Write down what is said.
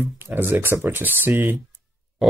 as x approaches c.